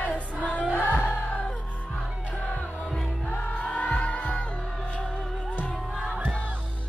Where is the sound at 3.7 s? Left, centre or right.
Left.